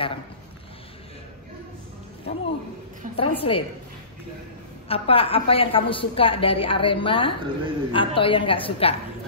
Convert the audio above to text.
Sekarang. Kamu translate. Apa yang kamu suka dari Arema atau yang nggak suka?